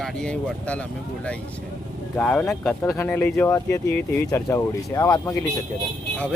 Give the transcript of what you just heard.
ગાડી અહીં વડતાલ અમે બોલાવી છે. ગાયોને કતલખાને લઈ જવાતી હતી તેવી ચર્ચા ઉડી છે, આ વાતમાં કેટલી સત્યતા? હવે.